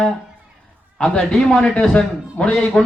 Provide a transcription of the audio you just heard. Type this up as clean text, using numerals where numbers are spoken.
அந்த டிமானிட்டேஷன் முறையை கொண்டு.